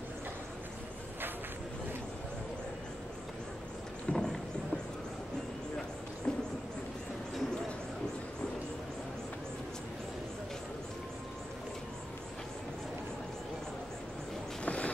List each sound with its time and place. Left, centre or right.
4.1 s clip-clop: centre
6.3 s a sound: centre
14.6 s vehicle: left